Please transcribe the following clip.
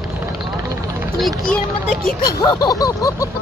তুমি কি এর মধ্যে কি করো?